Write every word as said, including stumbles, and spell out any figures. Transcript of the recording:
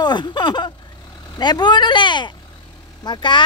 Ne bunu le. Maka.